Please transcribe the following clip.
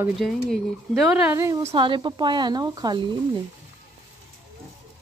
लग जाएंगे ये। दो अरे वो सारे पपाया है ना, वो खा लिए इनने।